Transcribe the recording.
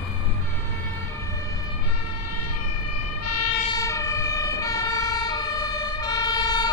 (no speech)